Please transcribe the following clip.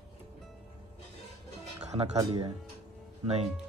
खाना खा लिया है? नहीं।